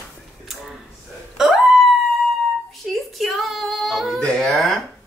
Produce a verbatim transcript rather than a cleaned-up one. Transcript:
Ooh, she's cute. Are we there?